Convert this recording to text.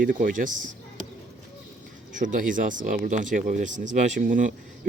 7 koyacağız. Şurada hizası var. Buradan şey yapabilirsiniz. Ben şimdi bunu